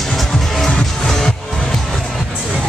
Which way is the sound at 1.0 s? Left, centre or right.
Centre.